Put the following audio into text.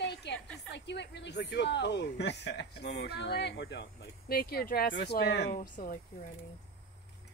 Fake it. Just like do it really Just like do a slow. pose. Slow motion Slow it. running. Or don't. Like Make your dress Do a spin. flow so like you're running.